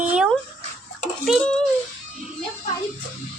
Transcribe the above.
പിന്നെ.